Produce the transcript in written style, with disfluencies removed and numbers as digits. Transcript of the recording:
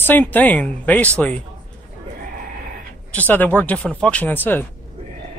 Same thing, basically. Just that they work different function, that's it.